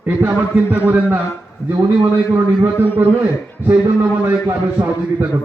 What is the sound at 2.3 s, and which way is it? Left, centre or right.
A man's voice, right.